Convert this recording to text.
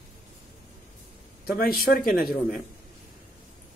तो मैं ईश्वर के नज़रों में।